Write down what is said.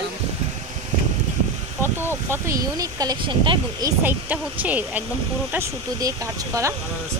কত কত ইউনিক কালেকশনটা। এবং এই সাইডটা হচ্ছে একদম পুরোটা সুতো দিয়ে কাজ করা।